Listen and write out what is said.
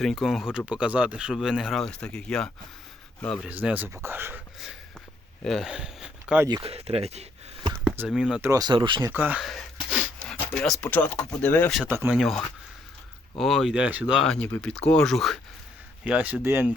Вам хочу показати, щоб ви не грались так, як я. Добре, знизу покажу. Кадік третій. Заміна троса ручника. Я спочатку подивився так на нього. О, йде сюди, ніби під кожух. Я сюди.